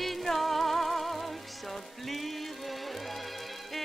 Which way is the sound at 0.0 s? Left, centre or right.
Centre.